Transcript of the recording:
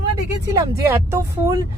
দেখেছিলাম যে এত ফুল।